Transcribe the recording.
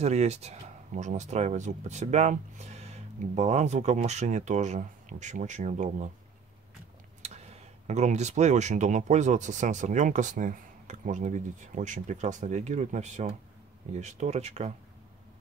Есть, можно настраивать звук под себя, баланс звука в машине тоже. В общем, очень удобно. Огромный дисплей, очень удобно пользоваться, сенсор емкостный, как можно видеть, очень прекрасно реагирует на все. Есть шторочка.